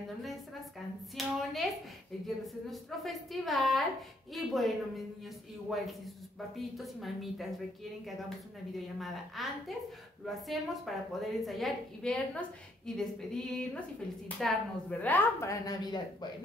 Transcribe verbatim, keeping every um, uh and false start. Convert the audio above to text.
Nuestras canciones. El viernes es nuestro festival. Y bueno, mis niños, igual si sus papitos y mamitas requieren que hagamos una videollamada antes, lo hacemos para poder ensayar y vernos y despedirnos y felicitarnos, ¿verdad? Para Navidad. Bueno.